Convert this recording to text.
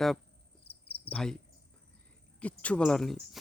ভাই কিচ্ছু বলার নেই।